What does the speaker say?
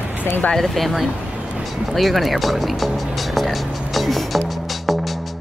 Saying bye to the family. Well, you're going to the airport with me. So is Dad.